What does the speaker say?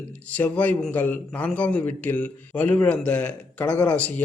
செவ்வாய் உங்கள் நான்காவது வீட்டில் வலுவிழந்த கடகராசியில்.